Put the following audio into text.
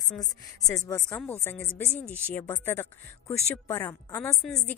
Сіз басқан болсаңыз, біз ендеше бастадық. Көшіп барам. Анасын іздеген.